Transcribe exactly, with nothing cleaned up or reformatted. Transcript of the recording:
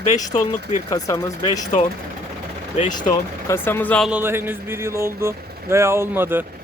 beş tonluk bir kasamız, beş ton. beş ton. Kasamızı alalı henüz bir yıl oldu veya olmadı.